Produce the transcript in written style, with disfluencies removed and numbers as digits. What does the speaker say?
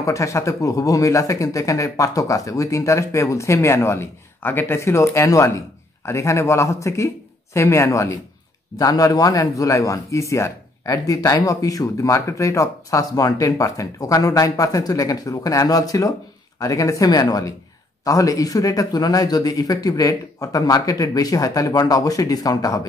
অঙ্কটার সাথে পুরো হুবহু মিল আছে, কিন্তু এখানে পার্থক্য আছে। With interest payable semi annually, আগেরটা ছিল অ্যানুয়ালি, আর এখানে বলা হচ্ছে কি semi annually. January 1 and July 1 each year. At the time of issue, the market rate of such bond 10%. ওখানেও 9% ছিল, এখানে ছিল, ওখানে অ্যানুয়াল ছিল আর এখানে সেমি অ্যানুয়ালি। তাহলে ইস্যু রেটের তুলনায় যদি ইফেক্টিভ রেট অর্থাৎ মার্কেট রেট বেশি হয়, তাহলে বন্ড অবশ্যই ডিসকাউন্টটা হবে।